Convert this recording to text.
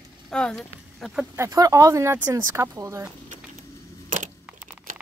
Oh, I put all the nuts in this cup holder.